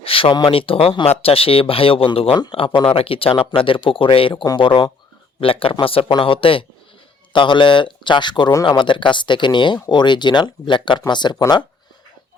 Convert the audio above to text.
সম্মানিত মাছ চাষি ভাই ও বন্ধুগণ, আপনারা কি চান আপনাদের পুকুরে এরকম বড় ব্ল্যাক কার্প মাছের পোনা হতে? তাহলে চাষ করুন আমাদের কাছ থেকে নিয়ে original black carp মাছের পোনা।